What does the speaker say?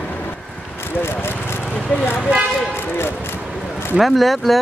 Ma'am left left.